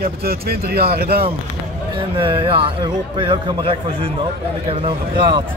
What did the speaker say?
Ik heb het 20 jaar gedaan. En ja, Rob is ook helemaal gek van Zündapp. En ik heb met hem gepraat.